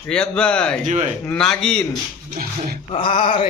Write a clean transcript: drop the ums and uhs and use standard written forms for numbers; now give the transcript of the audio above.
রিয়াদ ভাই। জি ভাই। নাগিন। আরে।